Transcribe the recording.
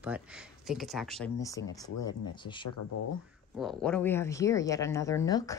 But I think it's actually missing its lid and it's a sugar bowl. Well, what do we have here? Yet another nook.